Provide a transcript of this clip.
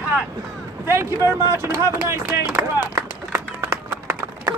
Hat. Thank you very much and have a nice day in Prague.